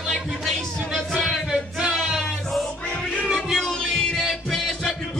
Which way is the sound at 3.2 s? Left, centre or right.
Centre.